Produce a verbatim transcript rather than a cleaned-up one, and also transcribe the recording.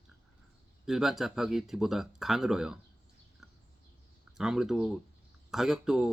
일반 짜파게티보다 가늘어요. 아무래도 가격도.